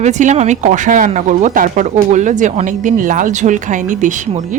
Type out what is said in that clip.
ভেবেছিলাম আমি কষা রান্না করব, তারপর ও বলল যে অনেকদিন লাল ঝোল খাইনি দেশি মুরগির।